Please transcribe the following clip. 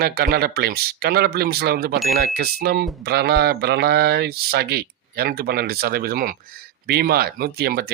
கன்னட பிலிம்ஸில் வந்து பார்த்தீங்கன்னா கிருஷ்ணம் பிரணாய் சகி 212%மும், பீமா 188.